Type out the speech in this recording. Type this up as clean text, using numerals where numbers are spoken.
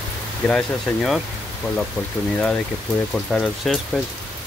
Gracias, Señor, por la oportunidad de que pude cortar el césped.